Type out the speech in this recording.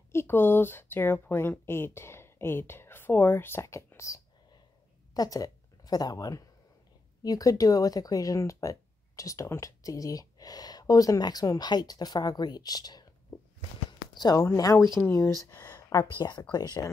Equals 0.884 seconds. That's it for that one. You could do it with equations, but just don't. It's easy. What was the maximum height the frog reached? So now we can use our PF equation.